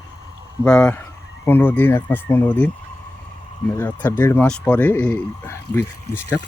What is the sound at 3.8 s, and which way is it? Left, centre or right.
Speech, centre.